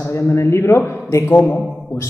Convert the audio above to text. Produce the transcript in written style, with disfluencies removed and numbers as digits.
Desarrollando en el libro de cómo pues,